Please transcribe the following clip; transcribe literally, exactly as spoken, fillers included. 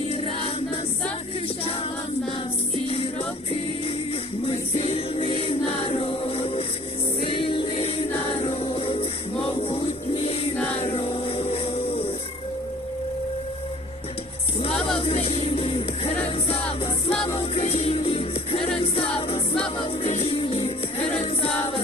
Віра нас захищала на всі роки. Ми вільний народ, сильний народ, могутній народ. Слава Україні! Героям слава! Слава Україні! Героям слава! Слава Україні! Героям слава!